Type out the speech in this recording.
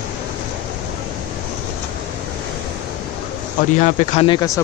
और यहाँ पे खाने का सब।